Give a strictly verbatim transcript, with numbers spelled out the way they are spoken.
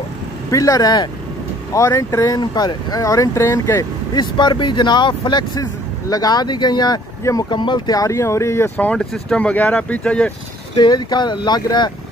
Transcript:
Pillar है orange train पर, orange train के, इस पर भी जनाब फ्लेक्सेस लगा दी गई हैं। ये मुकम्मल तैयारियां हो रही है। ये साउंड सिस्टम वगैरह पीछे ये स्टेज का लग रहा है।